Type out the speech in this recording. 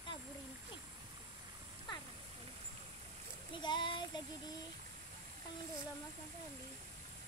Kabur ini. Parah sekali. Ini guys, lagi di pasangin dulu Mas Mas Ali.